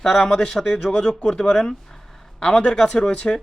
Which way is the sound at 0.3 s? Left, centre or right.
Centre.